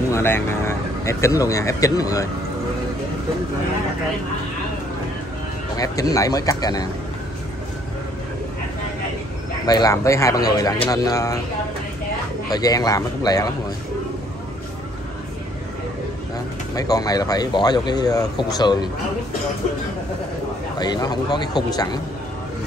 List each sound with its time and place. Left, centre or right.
0.1 s speech: centre
5.8 s speech: centre
9.7 s speech: centre
12.4 s speech: centre
16.7 s speech: centre
20.8 s speech: centre